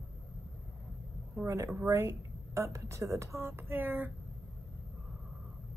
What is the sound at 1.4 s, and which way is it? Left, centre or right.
A woman's voice, right.